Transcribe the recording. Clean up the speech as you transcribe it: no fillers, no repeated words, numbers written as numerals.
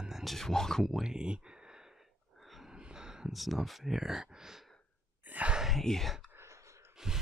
And then just walk away. That's not fair. Hey.